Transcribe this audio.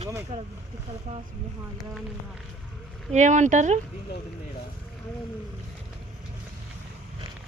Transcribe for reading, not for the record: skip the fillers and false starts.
ఏమంటారు?